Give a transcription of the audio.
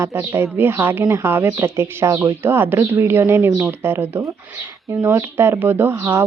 ಮಾತಾಡ್ತಾ ಇದ್ವಿ, ಹಾಗೆಯೇ ಹಾವೇ ಪ್ರತ್ಯಕ್ಷ ಆಗೋಯ್ತು. ಅದ್ರದ್ದು ವೀಡಿಯೋನೇ ನೀವು ನೋಡ್ತಾ ಇರೋದು. ನೀವು ನೋಡ್ತಾ ಇರ್ಬೋದು ಹಾವು.